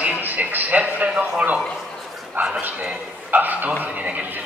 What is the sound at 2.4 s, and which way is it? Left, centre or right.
A man's voice, right.